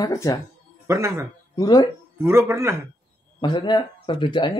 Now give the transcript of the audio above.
Kerja? Pernah, Bang. Buruh? Buruh pernah. Maksudnya perbedaannya?